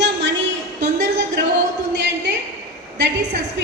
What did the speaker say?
Money తొందరగా grow అవుతుంది అంటే that is.